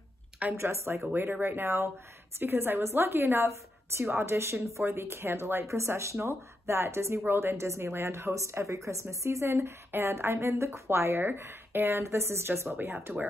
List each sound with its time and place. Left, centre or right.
0.6 s speech: right
1.1 s speech: right
4.0 s a woman's voice: right
12.7 s speech: right